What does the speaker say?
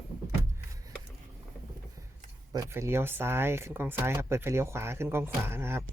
เปิดไฟเลี้ยวซ้ายขึ้นกล้องซ้ายครับ เปิดไฟเลี้ยวขวาขึ้นกล้องขวานะครับ